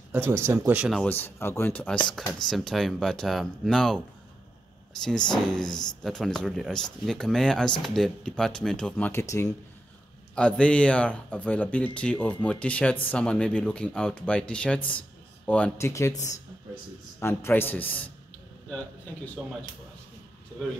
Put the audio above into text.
That was the same question I was going to ask at the same time, but now, since that one is already asked, may I ask the Department of Marketing, are there availability of more T-shirts? Someone may be looking out to buy T-shirts or on tickets and prices. Thank you so much for asking. It's a very